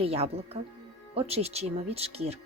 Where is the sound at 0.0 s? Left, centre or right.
Right.